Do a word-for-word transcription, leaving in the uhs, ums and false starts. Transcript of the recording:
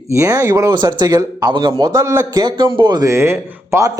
ஏன் இவ்வளவு சர்ச்சைகள்? அவங்க முதல்ல கேட்கும்போது பாட்டு.